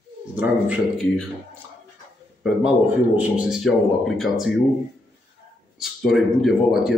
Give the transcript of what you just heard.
Zdravím všetkých. Pred malou chvíľou som si stiahol aplikáciu, z ktorej bude volať.